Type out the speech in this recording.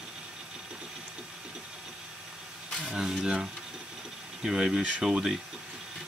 And here I will show the